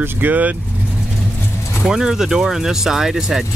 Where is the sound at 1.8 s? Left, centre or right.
Centre.